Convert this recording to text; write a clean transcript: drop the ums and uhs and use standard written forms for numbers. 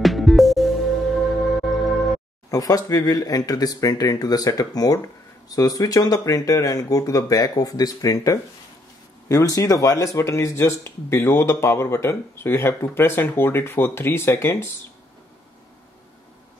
Now first we will enter this printer into the setup mode. So switch on the printer and go to the back of this printer. You will see the wireless button is just below the power button. So you have to press and hold it for 3 seconds.